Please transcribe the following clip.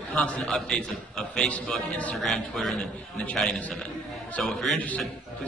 Constant updates of Facebook, Instagram, Twitter, and the chattiness of it. So if you're interested, please.